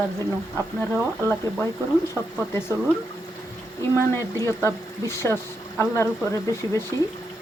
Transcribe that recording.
জন্য। আপনারাও আল্লাহকে ভয় করুন, সৎ পথে চলুন, ইমানের দৃঢ়তা, বিশ্বাস আল্লাহর উপরে বেশি বেশি।